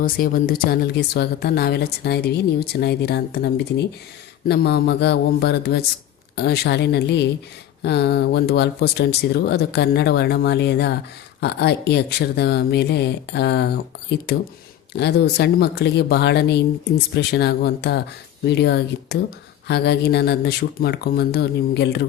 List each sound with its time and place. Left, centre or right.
0.0 s a woman's voice: left
14.9 s speech: left